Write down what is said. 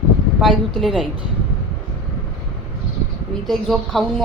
पाय धुतले नाहीत. मी तर एक झोप खाऊन.